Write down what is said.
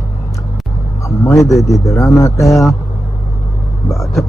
Amma daidai da rana ɗaya ba a taɓa.